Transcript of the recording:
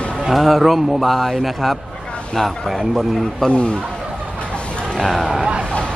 ร่มโมบายนะครับ นะแขวนบนต้น